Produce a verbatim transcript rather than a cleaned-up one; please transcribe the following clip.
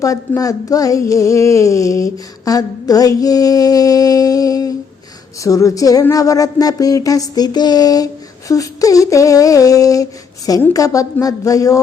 పద్మద్వయే అద్వయే సురుచిరనవరత్నపీఠస్థితే సుస్థితే శంఖపద్మద్వయో.